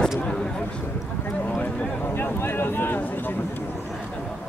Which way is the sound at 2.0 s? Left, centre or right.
Left.